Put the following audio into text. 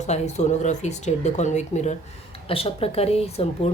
आहे, sonography, straight the convex mirror. अशा प्रकारे संपूर्ण.